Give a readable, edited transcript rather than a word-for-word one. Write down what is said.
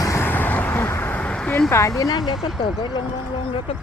ปีนป่ายดีนักเดี๋ยวก็ตกไปลงลงลงเดี๋ยวก็